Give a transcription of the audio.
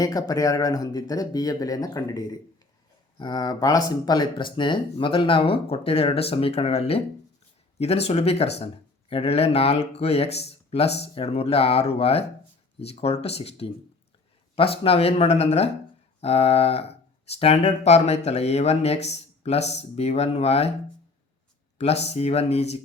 ಅನೇಕ ಪರಿಹಾರಗಳನ್ನು ಹೊಂದಿದ್ದರೆ ಬಿಯ ಬೆಲೆಯನ್ನು ಕಂಡುಹಿಡಿಯಿರಿ. ಭಾಳ ಸಿಂಪಲ್ ಐತೆ ಪ್ರಶ್ನೆ. ಮೊದಲು ನಾವು ಕೊಟ್ಟಿರೋ ಎರಡು ಸಮೀಕರಣಗಳಲ್ಲಿ ಇದನ್ನು ಸುಲಭೀಕರಿಸೋಣ. ಎರಡೆರಡಲೆ 4 ಎಕ್ಸ್ ಪ್ಲಸ್ ಎರಡು ಮೂರಲೆ 6 y is equal to 16. First ನಾವು ಏನು ಮಾಡೋಣ ಅಂದ್ರೆ, ಸ್ಟ್ಯಾಂಡರ್ಡ್ ಫಾರ್ಮ್ ಐತಲ್ಲ, a one x plus b one y plus c one is.